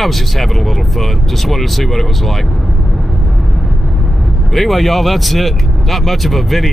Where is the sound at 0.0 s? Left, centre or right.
Centre.